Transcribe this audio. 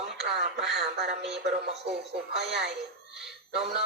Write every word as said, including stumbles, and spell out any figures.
มกราบมหาบารมีบรมครูครูพ่อใหญ่ น้อมนอบ